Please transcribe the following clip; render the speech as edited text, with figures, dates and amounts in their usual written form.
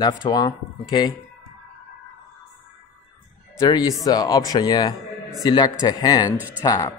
Left one, okay. There is an option here, select hand tap.